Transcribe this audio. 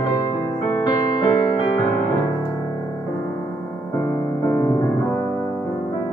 (no speech)